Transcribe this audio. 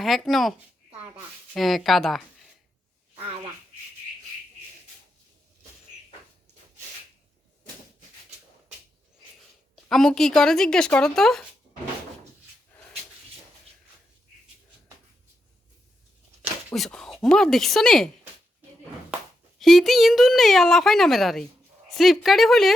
Hack ন। হ্যাঁ, কাদা। আমু কি করে জিজ্ঞেস করো তো। ওই মা দেখছো নে, হিতি ইন্দুর নেই আর লাফাই না মেরারি স্লিপ কাড়ি হইলে।